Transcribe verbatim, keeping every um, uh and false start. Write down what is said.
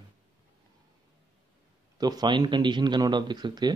तो fine condition का note आप देख सकते हैं।